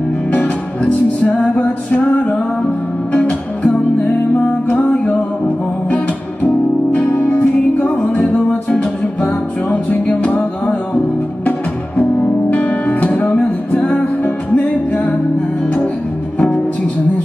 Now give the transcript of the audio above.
아침 사과처럼 겁내 먹어요. 피곤해도 아침 점심밥 좀 챙겨 먹어요. 그러면 이따 내가 칭찬해.